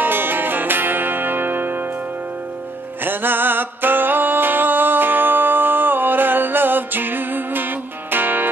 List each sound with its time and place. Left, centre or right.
0.0 s music: right
3.0 s music: right